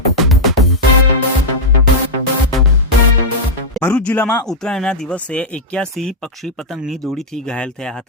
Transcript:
ભરૂચ જિલ્લામાં ઉત્તરાયણના દિવસે 81 પક્ષી પતંગની દોરીથી ઘાયલ થયા હતા.